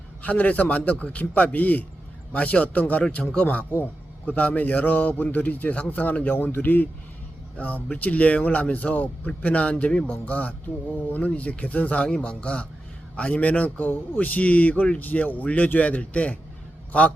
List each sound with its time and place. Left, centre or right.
0.2 s speech: left